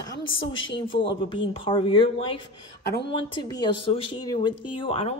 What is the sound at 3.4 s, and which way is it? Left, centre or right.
Speech, centre.